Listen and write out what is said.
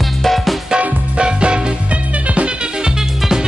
(no speech)